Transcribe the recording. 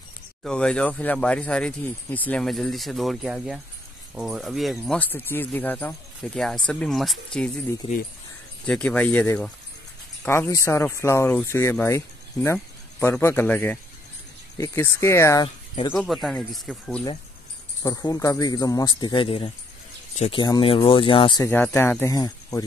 तो गाइस जो फिलहाल बारिश आ रही थी इसलिए मैं जल्दी से दौड़ के आ गया। और अभी एक मस्त चीज़ दिखाता हूँ, क्योंकि आज सभी मस्त चीज़ ही दिख रही है। जो कि भाई ये देखो काफ़ी सारा फ्लावर हो चुके हैं भाई, एकदम पर्पल कलर के। ये किसके यार मेरे को पता नहीं किसके फूल है, पर फूल काफ़ी एकदम मस्त दिखाई दे रहे हैं। जो कि हम रोज़ यहाँ से जाते आते हैं और।